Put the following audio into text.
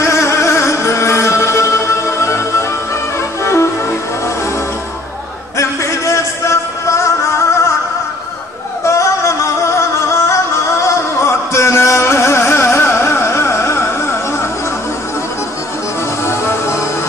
Îmi vine să.